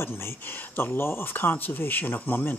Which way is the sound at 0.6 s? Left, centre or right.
Left.